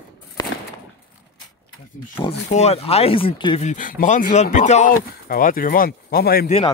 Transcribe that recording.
Boah, so ein Eisenkäfig. Machen Sie das bitte auf. Ja, warte, mach mal eben den an.